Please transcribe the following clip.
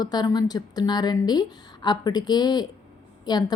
అవతారం అని చెప్తున్నారండి. అప్పటికే ఎంత.